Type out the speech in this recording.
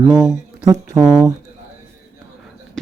눌러 차차.